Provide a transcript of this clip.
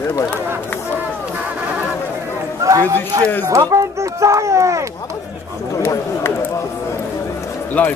Kiedy się Łabędy, co jest? Live.